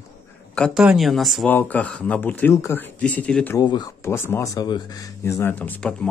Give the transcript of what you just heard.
Катание на свалках, на бутылках 10-литровых, пластмассовых, не знаю, там с-под.